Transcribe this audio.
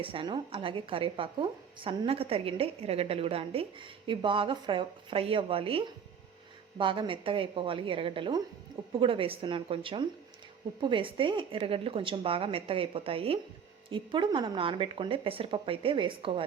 వేసాను. అలాగే కరివేపాకు, సన్నగా తరిగిండే ఎర్రగడ్డలు కూడా అండి. ఇవి బాగా ఫ్రై అవ్వాలి, బాగా మెత్తగా అయిపోవాలి ఎర్రగడ్డలు. ఉప్పు కూడా వేస్తున్నాను కొంచెం. ఉప్పు వేస్తే ఎర్రగడ్డలు కొంచెం బాగా మెత్తగా అయిపోతాయి. ఇప్పుడు మనం నానబెట్టుకుండే పెసరపప్పు అయితే వేసుకోవాలి.